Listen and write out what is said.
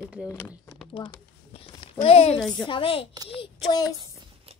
Creo es México. Wow. Pues, a ver, pues.